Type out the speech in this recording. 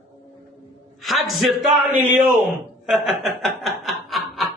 حجز الطعن اليوم.